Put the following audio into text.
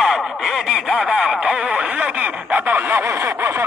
Dedi datang jauh lagi, datang lawan sebuah.